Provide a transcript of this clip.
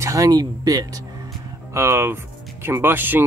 Tiny bit of combustion